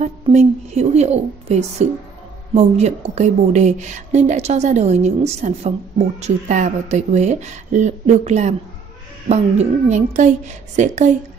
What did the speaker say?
Phát minh hữu hiệu về sự mầu nhiệm của cây bồ đề nên đã cho ra đời những sản phẩm bột trừ tà và tẩy uế được làm bằng những nhánh cây, rễ cây.